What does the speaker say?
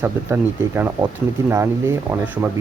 সাবজেক্টটা নিতেই, কারণ অর্থনীতি না নিলে অনেক সময়।